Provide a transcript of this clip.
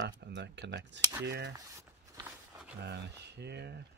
And that connects here and here.